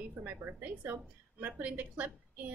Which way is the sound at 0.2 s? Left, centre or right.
Right.